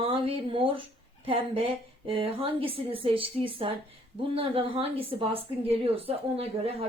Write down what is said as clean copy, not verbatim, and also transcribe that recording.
Mavi, mor, pembe, hangisini seçtiysen bunlardan hangisi baskın geliyorsa ona göre.